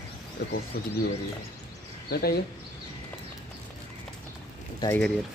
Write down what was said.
देखो खुजली हो रही है ना टाइगर, टाइगर ये।